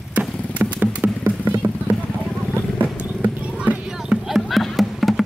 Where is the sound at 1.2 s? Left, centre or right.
Right.